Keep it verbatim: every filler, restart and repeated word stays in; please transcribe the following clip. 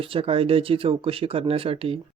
च्या कायद्याची चौकशी करण्यासाठी.